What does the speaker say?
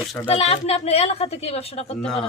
তাহলে আপনি আপনার এলাকা থেকে এই ব্যবসাটা করতে পারেন।